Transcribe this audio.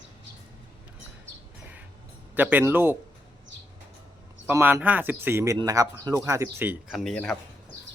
จะเป็นลูก ประมาณ 54 มิลนะครับ ลูก 54 คันนี้นะครับ